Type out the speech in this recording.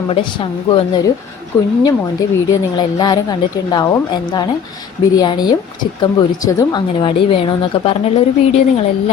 നമ്മുടെ ശംഖു എന്നൊരു കുഞ്ഞു മോന്റെ വീഡിയോ നിങ്ങളെല്ലാവരും കണ്ടിട്ടുണ്ടാവും. എന്താണ് ബിരിയാണിയും ചിക്കൻ പൊരിച്ചതും അംഗനവാടി വേണമെന്നൊക്കെ പറഞ്ഞുള്ളൊരു വീഡിയോ നിങ്ങളെല്ലാവരും.